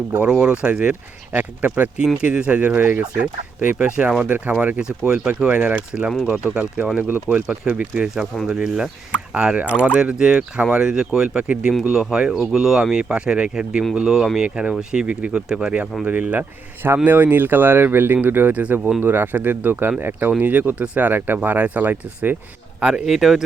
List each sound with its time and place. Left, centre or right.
0.2 s speech: centre
4.8 s speech: centre
6.1 s speech: centre
6.5 s speech: right
15.4 s speech: centre
16.0 s speech: right
22.8 s speech: centre
23.0 s speech: centre